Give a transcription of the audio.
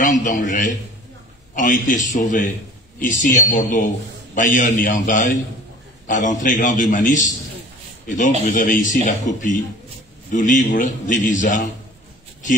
Grand danger ont été sauvés ici à Bordeaux, Bayonne et Hendaye par un très grand humaniste. Et donc vous avez ici la copie du livre des visas qui